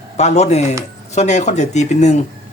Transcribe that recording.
ปลารถนี่ส่วนใหญ่คนจะตีเป็นหนึ่ง